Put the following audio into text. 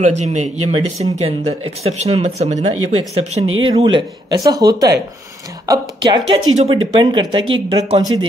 में, ये मेडिसिन के अंदर एक्सेप्शनल मत समझना, ये कोई एक्सेप्शन नहीं है, ये रूल है, ऐसा होता है। अब क्या क्या चीज़ों पर डिपेंड करता है कि एक ड्रग कौन सी।